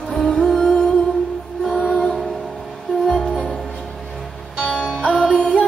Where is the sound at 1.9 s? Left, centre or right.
Left.